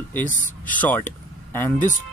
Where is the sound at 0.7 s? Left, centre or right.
Centre.